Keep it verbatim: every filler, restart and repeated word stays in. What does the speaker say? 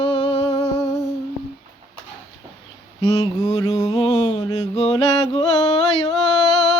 গুৰু মোৰ গ'লা গৈ।